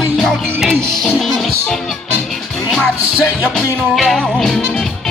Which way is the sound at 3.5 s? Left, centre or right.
Centre.